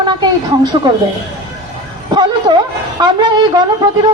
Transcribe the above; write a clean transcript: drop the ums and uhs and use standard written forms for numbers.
ধ্বংস করবে। ফলত আমরা এই গণপ্রতিরোধ।